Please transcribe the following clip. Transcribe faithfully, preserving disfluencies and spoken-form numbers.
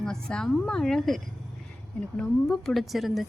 செம்ம அழகு, எனக்கு ரொம்ப பிடிச்சிருந்துச்சு.